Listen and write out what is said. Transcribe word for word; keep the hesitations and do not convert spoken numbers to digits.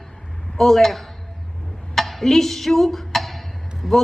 Олег. Ліщук.